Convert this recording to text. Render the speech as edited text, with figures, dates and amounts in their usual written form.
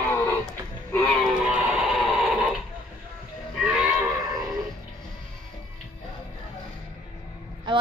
I